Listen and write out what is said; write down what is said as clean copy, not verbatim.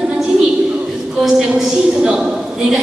街に復興してほしいとの願い。